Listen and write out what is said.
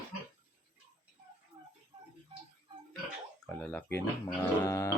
Kalalaki na, mga.